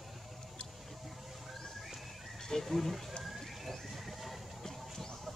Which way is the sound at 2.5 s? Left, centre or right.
Centre.